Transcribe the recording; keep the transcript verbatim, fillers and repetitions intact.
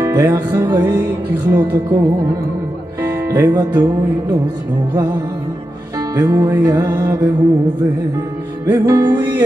ואחרי ככלות הכל, לבדו ינוח נורא, והוא היה והוא הווה, והוא יהיה.